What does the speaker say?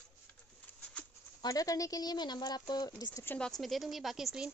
Order करने के लिए मैं नंबर आपको डिस्क्रिप्शन बॉक्स में दे दूंगी, बाकी स्क्रीन।